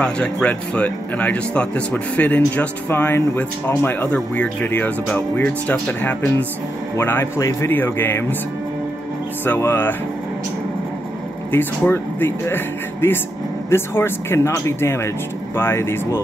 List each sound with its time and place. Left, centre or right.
0.0 s speech: centre
7.3 s speech: left
7.7 s speech: left
9.6 s speech: left
11.5 s speech: left